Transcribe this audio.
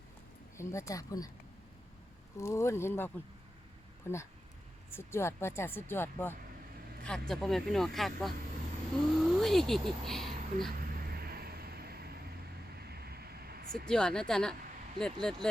เห็นบ่จ้าพุ่นน่ะ พุ่นเห็นบ่พุ่น พุ่นน่ะ สุดยอดบ่จ้าสุดยอดบ่ คักจ้ะพ่อแม่พี่น้องคักบ่ อุ้ย พุ่นน่ะ สุดยอดนะจ้ะนะเลิศเลิศเลิศ